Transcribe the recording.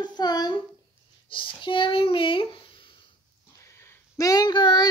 Fun, scaring me. Vanguard.